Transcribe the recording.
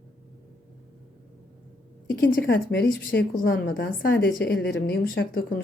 İkinci katmeri hiçbir şey kullanmadan sadece ellerimle yumuşak dokunuş.